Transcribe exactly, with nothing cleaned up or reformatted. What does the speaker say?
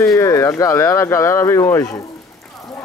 E a galera, a galera vem hoje.